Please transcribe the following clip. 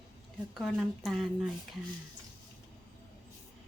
แล้วก็น้ำตาลหน่อยค่ะ